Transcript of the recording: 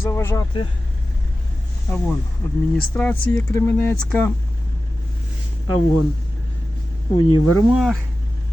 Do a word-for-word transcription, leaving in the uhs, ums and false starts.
Заважати. А вон адміністрація Кременецька. А вон універмаг.